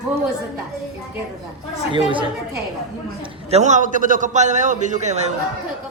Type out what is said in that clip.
બહુ જ હતા એમ કહેતા હતા. એવું છે. નથી આવ્યા. તે હું આ વખતે બધો કપાસ વાવ્યો, બીજું કઈ વાવ્યું?